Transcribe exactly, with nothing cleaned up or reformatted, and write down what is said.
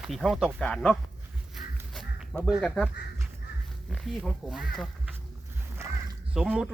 ที่เฮาต้องการเนาะ มาเบิ่งกันครับ วิธีของผมเนาะ สมมุติ